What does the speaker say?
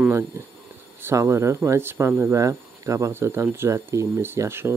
Salırıq marzipanı və qabaqcadan düzəltdiyimiz yaşıl.